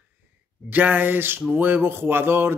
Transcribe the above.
Ya es nuevo jugador.